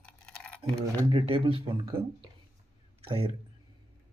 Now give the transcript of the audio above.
ஒரு 2 டேபிள் ஸ்பூனுக்கு தயிர்.